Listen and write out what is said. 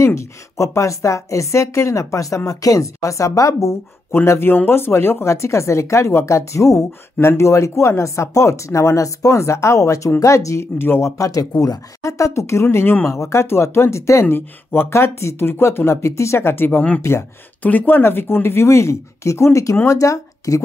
Nyingi kwa Pastor Ezekiel na Pastor Mackenzie, kwa sababu kuna viongozi walioko katika serikali wakati huu na ndio walikuwa na support na wanasponsor hawa wachungaji ndio wapate kura. Hata tukirudi nyuma wakati wa 2010, wakati tulikuwa tunapitisha katiba mpya, tulikuwa na vikundi viwili. Kikundi kimoja kilikuwa